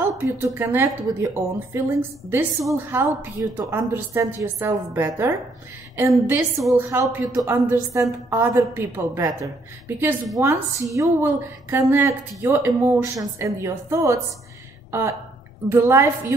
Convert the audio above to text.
Help you to connect with your own feelings. This will help you to understand yourself better, and this will help you to understand other people better. Because once you will connect your emotions and your thoughts, the life you